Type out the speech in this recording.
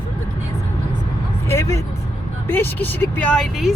Evet. 5 kişilik bir aileyiz.